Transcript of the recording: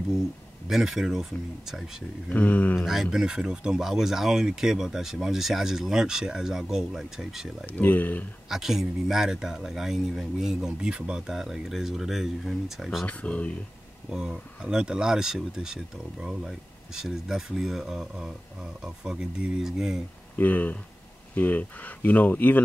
People benefited off of me type shit, you feel me? And I ain't benefit off them, but I don't even care about that shit. But I'm just saying I just learned shit as I go, like type shit. Like, yo, I can't even be mad at that. Like, I ain't even, we ain't gonna beef about that. Like, it is what it is, you feel me? Type shit. I feel you. Well, I learned a lot of shit with this shit though, bro. Like, this shit is definitely a fucking devious game. Yeah. Yeah. You know, even